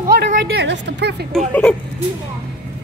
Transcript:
Water right there. That's the perfect water.